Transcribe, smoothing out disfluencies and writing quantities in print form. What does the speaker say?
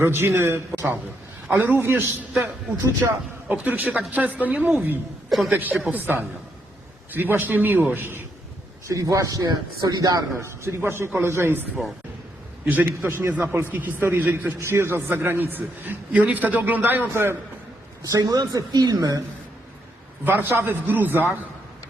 Rodziny Warszawy, ale również te uczucia, o których się tak często nie mówi w kontekście powstania. Czyli właśnie miłość, czyli właśnie solidarność, czyli właśnie koleżeństwo. Jeżeli ktoś nie zna polskiej historii, jeżeli ktoś przyjeżdża z zagranicy i oni wtedy oglądają te przejmujące filmy Warszawy w gruzach.